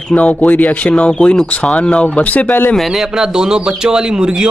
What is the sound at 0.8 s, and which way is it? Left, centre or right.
Speech, left.